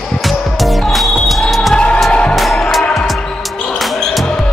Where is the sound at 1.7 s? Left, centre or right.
Left.